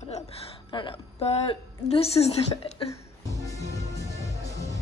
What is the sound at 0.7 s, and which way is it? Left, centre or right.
A woman's voice, centre.